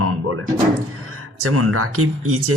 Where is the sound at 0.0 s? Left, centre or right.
Right.